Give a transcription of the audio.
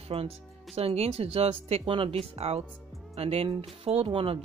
Front. So I'm going to just take one of these out and then fold one of